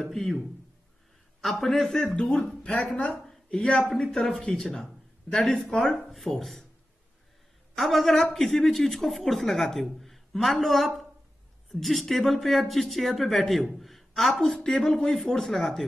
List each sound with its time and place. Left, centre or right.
0.0 s speech: centre
2.1 s a woman's voice: centre
4.0 s speech: centre
7.7 s speech: centre